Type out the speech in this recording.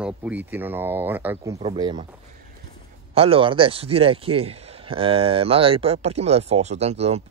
Puliti, non ho alcun problema. Allora, adesso direi che magari partiamo dal fosso, tanto.